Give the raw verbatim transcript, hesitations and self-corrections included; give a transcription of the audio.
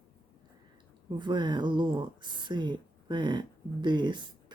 Велосипедист.